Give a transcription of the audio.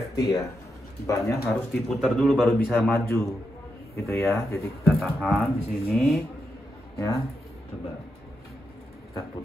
Safety ya, bannya harus diputar dulu baru bisa maju gitu ya. Jadi kita tahan di sini ya, coba kita putar.